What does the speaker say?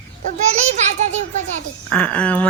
તો પેલી પાછાથી ઉપર ચાલી. હા.